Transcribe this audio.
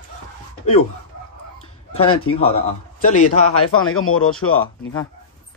哎呦，看着挺好的啊。这里他还放了一个摩托车啊，你看。